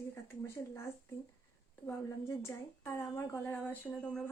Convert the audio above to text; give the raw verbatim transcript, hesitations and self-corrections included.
কার্তিক মাসের লাস্ট দিন, তো ভাবলাম যে যাই। আর আমার গলার আওয়াজ শুনে তোমরা।